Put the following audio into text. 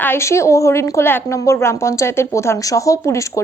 আইসি ও হরিণখোলা ১ নম্বর গ্রাম পঞ্চায়েতের প্রধান সহ পুলিশ।